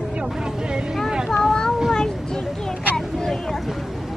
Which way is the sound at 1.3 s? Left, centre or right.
Left.